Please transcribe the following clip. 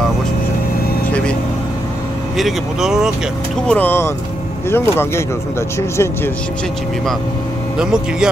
보십시오. 채비 이렇게 부드럽게, 튜브는 이 정도 간격이 좋습니다. 7cm에서 10cm 미만. 너무 길게.